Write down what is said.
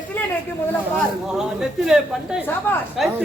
நெத்திலே நோக்கி முதல்ல பார். நெத்திலே பட்டை. சபாஷ். கைத்து.